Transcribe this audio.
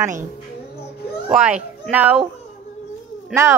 Honey. Why? No. No.